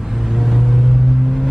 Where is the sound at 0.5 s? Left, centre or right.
Centre.